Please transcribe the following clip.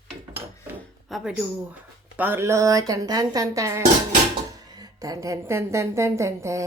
พาไปดู เปิดเลยตันตันตันตัน ตันตันตันตันตันตันตั